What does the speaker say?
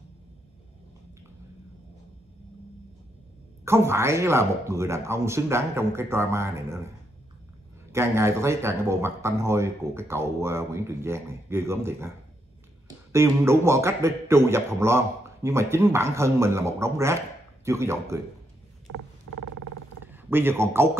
Không phải là một người đàn ông xứng đáng trong cái drama này nữa. Càng ngày tôi thấy càng cái bộ mặt tanh hôi của cái cậu Nguyễn Trường Giang này ghê gớm thiệt á. Tìm đủ mọi cách để trù dập Hồng Loan, nhưng mà chính bản thân mình là một đống rác chưa có dọn kịp. Bây giờ còn cấu.